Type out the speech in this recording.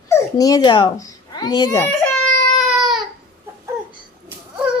নিয়ে যাও, নিয়ে যা।